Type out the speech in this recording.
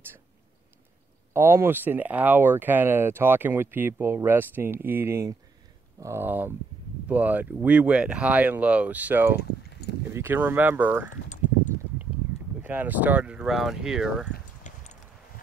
Almost an hour kind of talking with people, resting, eating. But we went high and low. So if you can remember, we kind of started around here.